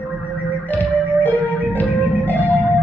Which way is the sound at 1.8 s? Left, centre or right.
Left.